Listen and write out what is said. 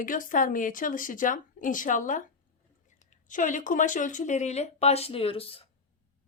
Göstermeye çalışacağım inşallah. Şöyle kumaş ölçüleriyle başlıyoruz.